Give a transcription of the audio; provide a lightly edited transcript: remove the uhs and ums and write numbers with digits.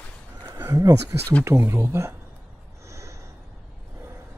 Det er et ganske stort område.